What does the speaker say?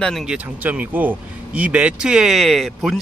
게 장점이고, 이 매트의